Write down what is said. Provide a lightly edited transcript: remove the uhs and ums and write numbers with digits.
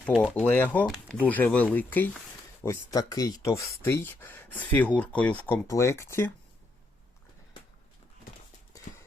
По Лего, дуже великий, ось такий товстий, з фігуркою в комплекті.